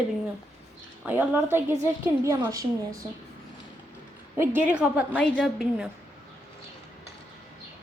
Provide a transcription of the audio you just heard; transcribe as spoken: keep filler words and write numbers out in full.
Bilmiyorum. Ayarlarda gezerken bir an açayım. Ve geri kapatmayı da bilmiyorum.